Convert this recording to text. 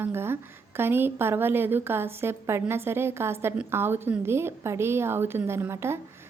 కానీ పర్వాలేదు, కాసేపు పడినా సరే కాస్త ఆగుతుంది, పడి ఆగుతుంది అనమాట.